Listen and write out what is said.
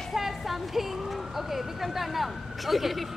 Have something. Okay, Vikram, turn down. Okay.